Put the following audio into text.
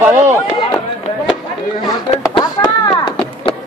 Favor.